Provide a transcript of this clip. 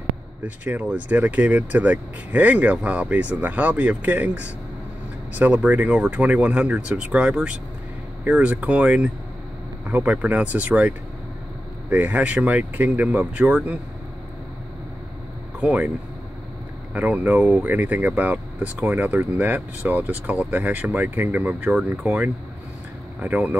This channel is dedicated to the king of hobbies and the hobby of kings, celebrating over 2,100 subscribers. Here is a coin, I hope I pronounce this right, the Hashemite Kingdom of Jordan coin. I don't know anything about this coin other than that, so I'll just call it the Hashemite Kingdom of Jordan coin. I don't know.